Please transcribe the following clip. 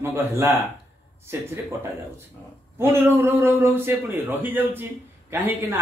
ହେଲା, ସେଥିରେ କଟାଯାଉଛି। ପୁଣି ରହୁ ରହୁ ରହୁ ରହୁ ସେ ପୁଣି ରହିଯାଉଛି, କାହିଁକି ନା।